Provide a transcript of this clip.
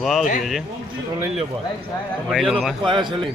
ભાવ થયો છે. ભાઈનો.